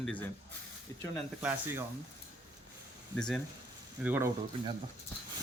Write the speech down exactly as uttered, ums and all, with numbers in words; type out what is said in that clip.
Design ఇది చూడండి, ఎంత క్లాసీగా ఉంది డిజైన్. ఇది కూడా ఒకటి ఓపెన్ చేద్దాం.